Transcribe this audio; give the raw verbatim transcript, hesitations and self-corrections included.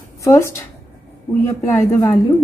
First we apply the value.